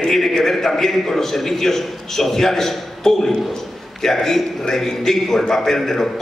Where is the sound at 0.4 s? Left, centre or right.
Centre.